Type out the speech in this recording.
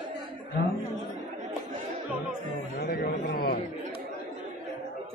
மேடைக்கு வளர்த்தணுவா?